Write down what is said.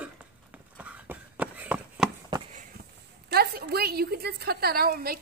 That's, wait, you could just cut that out and make